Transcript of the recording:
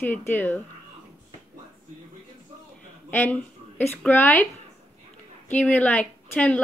To do. And subscribe, give me like 10.